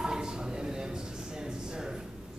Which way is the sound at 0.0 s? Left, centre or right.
Centre.